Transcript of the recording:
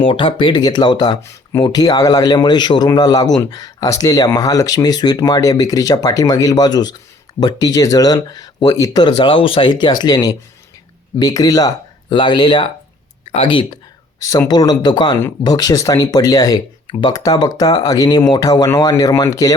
मोठा पेट घेतला होता. मोठी आग लागल्यामुळे शोरूमला लागून असलेल्या महालक्ष्मी स्वीट मार्ट या बेकरीच्या पाठीमागील बाजूस भट्टीचे जळण व इतर जळाऊ साहित्य असल्याने बेकरीला लागलेल्या आगीत संपूर्ण दुकान भक्ष्यस्थानी पडले आहे. बघता बघता आगीने मोठा वणवा निर्माण केल्या.